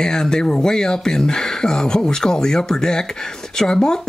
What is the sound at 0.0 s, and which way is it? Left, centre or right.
Speech, left.